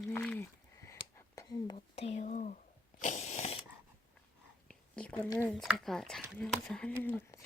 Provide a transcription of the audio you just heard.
아프면 못해요. 이거는 제가 자면서 하는 건데.